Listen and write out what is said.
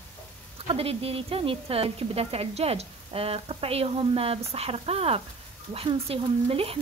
تقدري ديري تاني الكبده تاع الدجاج، قطعيهم بصح رقاق وحمصيهم مليح.